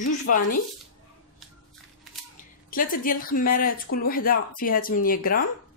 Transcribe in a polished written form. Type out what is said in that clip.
جوج vanille، 3 ديال الخمارات كل وحده فيها 8 غرام.